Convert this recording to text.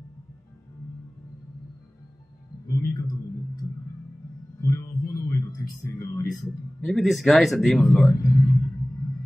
ゴミかと思ったが、これは炎への適性がありそうだ。 Maybe this guy is a demon lord.